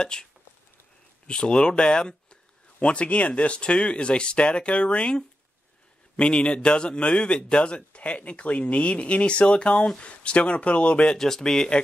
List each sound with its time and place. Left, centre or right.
0.0 s speech: centre
11.1 s speech: centre